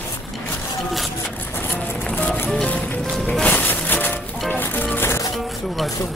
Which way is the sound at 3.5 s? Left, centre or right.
Left.